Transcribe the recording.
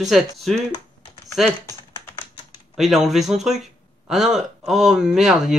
Sucette. Sucette. Oh, il a enlevé son truc. Ah non, oh merde.